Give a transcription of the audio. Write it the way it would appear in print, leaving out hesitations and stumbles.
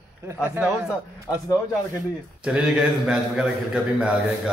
असीं तां ओह् चाल खेली। चलिए जी गाइस, मैच वगैरह खेल के अभी मैं आ गया।